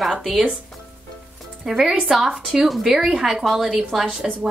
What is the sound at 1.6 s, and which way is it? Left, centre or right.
A woman's voice, centre.